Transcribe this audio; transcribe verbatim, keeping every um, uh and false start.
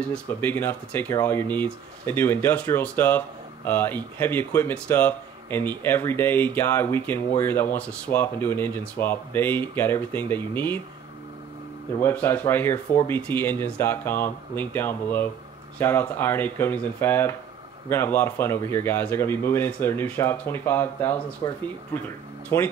Business, but big enough to take care of all your needs. They do industrial stuff, uh, heavy equipment stuff, and the everyday guy, weekend warrior that wants to swap and do an engine swap. They got everything that you need. Their website's right here, four B T engines dot com, link down below. Shout out to Iron Ape Coatings and Fab. We're gonna have a lot of fun over here, guys. They're gonna be moving into their new shop, twenty-five thousand square feet? twenty-three.